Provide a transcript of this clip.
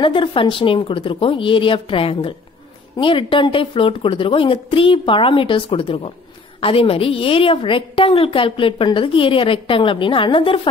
Another function name கொடுத்துருக்கோம், area of triangle. இங்கே return type float கொடுத்துருக்கோம். இங்க 3 பாராமீட்டர்ஸ் கொடுத்துருக்கோம். அதே மாதிரி area of rectangle calculate பண்றதுக்கு ஏரியா ரெக்டாங்கிள் அப்படின்னு அனதர்.